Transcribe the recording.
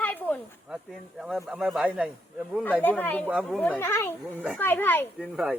ভাই বোন? আমার ভাই নাই, বোন নাই, বোন নাই। বোন নাই। কয় ভাই? তিন ভাই।